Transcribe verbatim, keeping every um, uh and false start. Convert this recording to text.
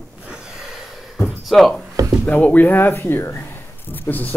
So, now what we have here is a